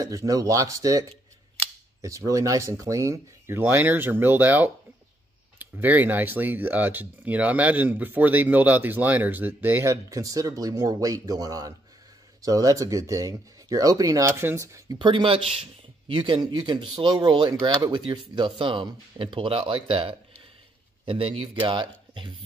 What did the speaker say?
There's no lock stick. It's really nice and clean. Your liners are milled out very nicely. You know, I imagine before they milled out these liners that they had considerably more weight going on. So that's a good thing. Your opening options, you pretty much, you can slow roll it and grab it with the thumb and pull it out like that. And then you've got a